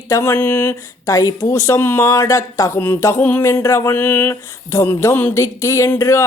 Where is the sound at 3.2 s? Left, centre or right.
Left.